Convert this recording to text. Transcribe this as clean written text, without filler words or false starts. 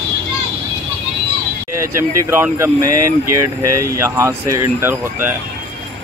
ये HMT ground का main gate है, यहाँ से इंटर होता है।